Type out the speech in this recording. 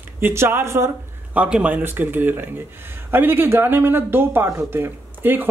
ये चार स्वर आपके माइनर स्केल के लिए रहेंगे। अभी देखिए गाने में ना दो पार्ट होते हैं, एक।